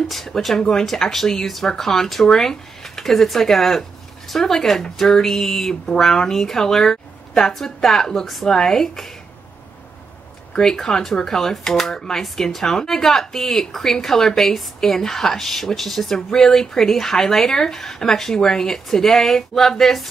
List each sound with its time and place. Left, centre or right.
0.1 s speech: centre
10.5 s speech: centre